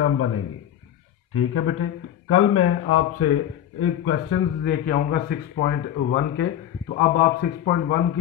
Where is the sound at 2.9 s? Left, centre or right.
Left.